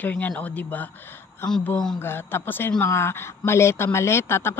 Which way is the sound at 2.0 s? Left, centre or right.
Left.